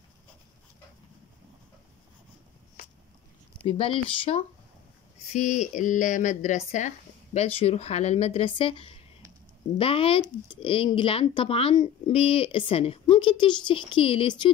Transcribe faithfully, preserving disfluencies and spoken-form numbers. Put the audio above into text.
ببلشوا في المدرسة، بلشوا يروحوا على المدرسة بعد England طبعا بسنة. ممكن تيجي تحكي لي.